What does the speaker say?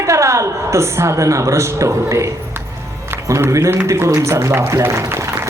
कराल तर साधना भ्रष्ट होते. म्हणून विनंती करून चाललो आपल्याला.